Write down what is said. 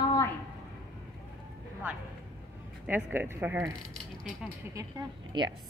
Nine. Right. That's good for her. You think I should get this? Yes.